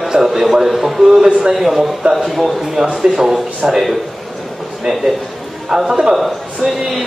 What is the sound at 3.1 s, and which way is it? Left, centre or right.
Speech, centre.